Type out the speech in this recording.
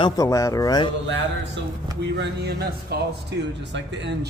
Mount the ladder, right? So the ladder, so we run EMS calls too, just like the engine.